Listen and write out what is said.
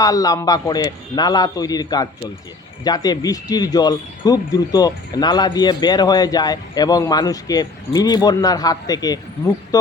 লম্বা করে নালা তৈরির কাজ চলছে, যাতে বৃষ্টির জল খুব দ্রুত নালা দিয়ে বের হয়ে যায় এবং মানুষকে মিনি বন্যার হাত থেকে মুক্ত।